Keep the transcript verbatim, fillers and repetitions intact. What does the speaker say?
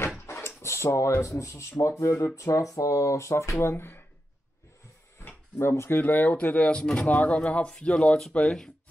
Så er jeg sådan så småt ved at løbe tør for saftevand. Men jeg måske lave det der, som jeg snakker om. Jeg har fire løg tilbage.